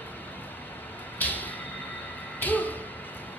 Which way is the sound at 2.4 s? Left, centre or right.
Left.